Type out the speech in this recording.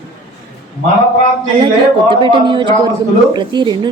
మన అలాగే ప్రాంతీయులే కొత్తపేట నియోజకవర్గంలో ప్రతి 2